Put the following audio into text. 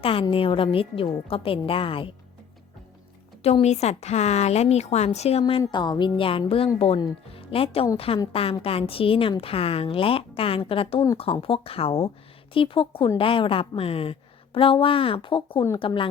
การเนรมิตอยู่ก็เป็นได้ จงมีศรัทธาและมีความเชื่อมั่นต่อวิญญาณเบื้องบน และจงทำตามการชี้นำทางและการกระตุ้นของพวกเขาที่พวกคุณได้รับมา เพราะว่าพวกคุณกำลัง